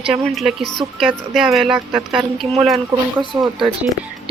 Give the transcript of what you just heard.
म्हटलं की सुक्याच द्याव्या लागतात, कारण की मुलांकडून कसं होतं जी.